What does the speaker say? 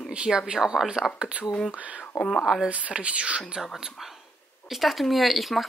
Hier habe ich auch alles abgezogen, um alles richtig schön sauber zu machen. Ich dachte mir, ich mache